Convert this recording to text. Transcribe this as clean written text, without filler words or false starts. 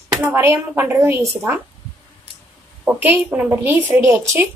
ஆனால் வரையாமல் பண்ணுறதும் ஈஸி தான். ஓகே, இப்போ நம்ம லீஃப் ரெடி ஆயிடுச்சு.